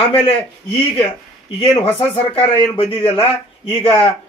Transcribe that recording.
ಆಮೇಲೆ ಈಗ ಈಗೇನು ಹೊಸ ಸರ್ಕಾರ ಏನು ಬಂದಿದೆಯಲ್ಲ, ಈಗ.